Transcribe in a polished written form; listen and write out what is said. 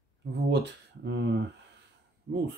Вот. Ну,